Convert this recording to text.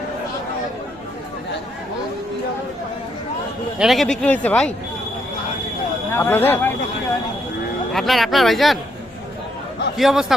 এটা কি বিক্রি হয়েছে ভাই আপনাদের? আপনার ভাইজান কি অবস্থা?